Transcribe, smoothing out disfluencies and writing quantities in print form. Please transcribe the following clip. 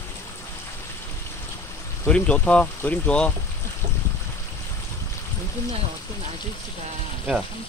그림 좋다. 그림 좋아. 요즘에 어떤 아저씨가 예.